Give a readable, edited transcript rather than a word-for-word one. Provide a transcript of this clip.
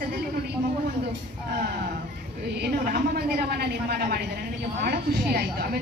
ನೋಡಿ, ಈ ಮಗು ಒಂದು ಏನು ರಾಮ ಮಂದಿರವನ್ನ ನಿರ್ಮಾಣ ಮಾಡಿದ್ದಾರೆ. ನನಗೆ ಬಹಳ ಖುಷಿ ಆಯಿತು. ಆಮೇಲೆ.